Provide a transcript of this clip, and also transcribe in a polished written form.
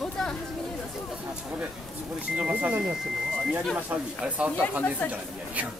そこで心臓マッサージ、ミヤリマッサージ。あれ触ったら感電するんじゃないの？ミヤリ。